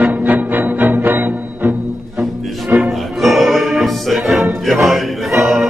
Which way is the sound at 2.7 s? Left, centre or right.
Right.